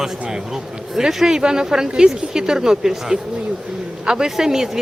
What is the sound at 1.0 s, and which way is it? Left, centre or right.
A woman's voice, centre.